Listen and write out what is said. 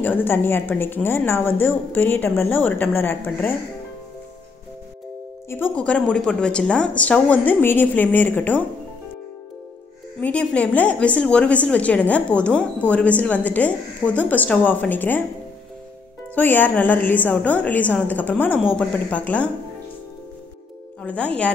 நீங்கள் வந்து தண்ணி ஆட் பண்ணிக்கோங்க. நான் வந்து பெரிய டம்ளரில் ஒரு டம்ளர் ஆட் பண்ணுறேன். இப்போ குக்கரை மூடி போட்டு வச்சிடலாம். ஸ்டவ் வந்து மீடியம் ஃப்ளேம்லேயே இருக்கட்டும். மீடியம் ஃப்ளேமில் ஒரு விசில் வச்சு எடுங்க போதும். இப்போ ஒரு விசில் வந்துட்டு போதும். இப்போ ஸ்டவ் ஆஃப் பண்ணிக்கிறேன். ஸோ ஏர் நல்லா ரிலீஸ் ஆகட்டும். ரிலீஸ் ஆனதுக்கப்புறமா நம்ம ஓப்பன் பண்ணி பார்க்கலாம். அவ்வளோதான், ஏர்.